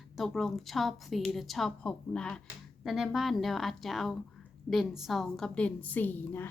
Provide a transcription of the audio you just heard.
ตกลงชอบ4หรือชอบ6นะคะ แต่ในบ้านเดี๋ยวอาจจะเอาเด่น2กับเด่น4นะ